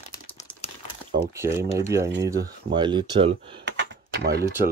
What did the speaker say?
Okay, maybe I need my little